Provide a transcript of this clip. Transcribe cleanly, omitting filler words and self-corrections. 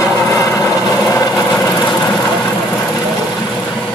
(no speech)